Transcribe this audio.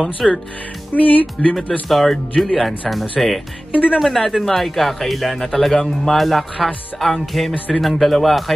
Concert ni Limitless star Julie Anne San Jose. Hindi naman natin maikakaila na talagang malakas ang chemistry ng dalawa.